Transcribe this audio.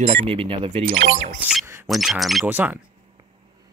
Do like maybe another video on this when time goes on.